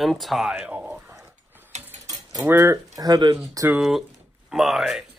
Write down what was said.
And tie on. And we're headed to my